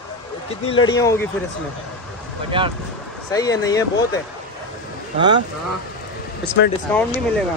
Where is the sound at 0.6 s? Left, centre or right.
Centre.